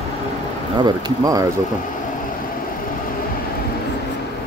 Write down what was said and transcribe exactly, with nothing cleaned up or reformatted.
I better keep my eyes open.